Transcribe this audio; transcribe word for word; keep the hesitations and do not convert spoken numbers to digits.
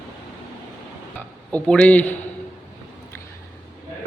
ওপরে।